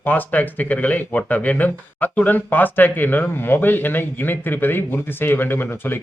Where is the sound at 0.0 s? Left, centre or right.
Left.